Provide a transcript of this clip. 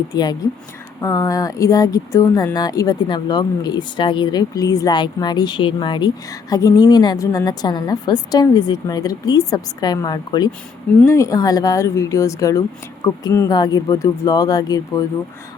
ರೀತಿಯಾಗಿ ಇದಾಗಿತ್ತು ನನ್ನ ಇವತ್ತಿನ ವ್ಲಾಗ್. ನಿಮಗೆ ಇಷ್ಟ ಆಗಿದರೆ ಪ್ಲೀಸ್ ಲೈಕ್ ಮಾಡಿ, ಶೇರ್ ಮಾಡಿ. ಹಾಗೆ ನೀವೇನಾದರೂ ನನ್ನ ಚಾನಲ್ನ first time visit ಮಾಡಿದರೆ ಪ್ಲೀಸ್ ಸಬ್ಸ್ಕ್ರೈಬ್ ಮಾಡ್ಕೊಳ್ಳಿ. ಇನ್ನೂ ಹಲವಾರು ವೀಡಿಯೋಸ್ಗಳು, ಕುಕ್ಕಿಂಗ್ ಆಗಿರ್ಬೋದು, ವ್ಲಾಗ್ ಆಗಿರ್ಬೋದು.